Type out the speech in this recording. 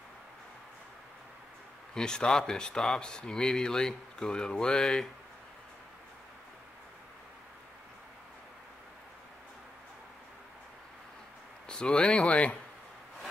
You stop and it stops immediately. Let's go the other way. So anyway,